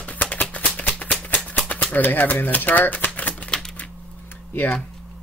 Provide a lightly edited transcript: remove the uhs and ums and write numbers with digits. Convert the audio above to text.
Or they have it in their chart. Yeah.